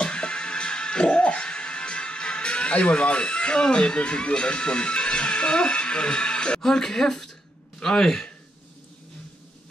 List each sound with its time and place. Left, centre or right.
0.0 s music: left
6.6 s speech: centre